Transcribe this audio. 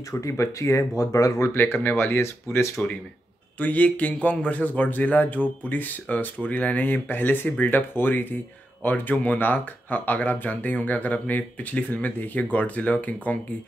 छोटी बच्ची है बहुत बड़ा रोल प्ले करने वाली है इस पूरे स्टोरी में। तो ये king Kong versus Godzilla जो पूरी स्टोरी लाइन है ये पहले से बिल्डअप हो रही थी। और जो मोनार्क, हाँ, अगर आप जानते ही होंगे, अगर आपने पिछली फिल्में देखी है गॉडजिला और किंग कॉन्ग की,